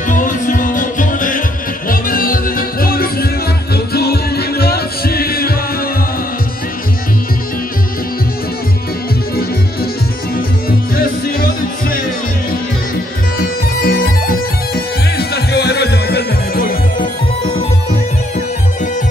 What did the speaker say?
Dođi malo do mene, obradi me poljupcima u dugim noćima. Gdje si rodice? Ništa ti ovaj rođak bez mene, Boga.